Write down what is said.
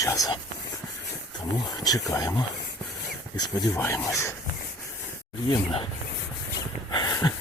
Часу. Тому чекаємо і сподіваємось. Приємно.